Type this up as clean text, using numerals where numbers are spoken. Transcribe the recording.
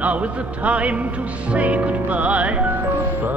Now is the time to say goodbye. Goodbye.